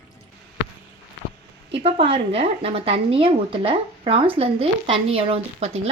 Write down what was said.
இப்போ பாருங்கள், நம்ம தண்ணியே ஊற்றலை. ப்ரான்ஸ்லேருந்து தண்ணி எவ்வளோ வந்துருக்கு பார்த்தீங்களா?